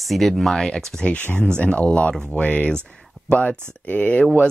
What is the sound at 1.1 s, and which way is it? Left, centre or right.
Speech, left.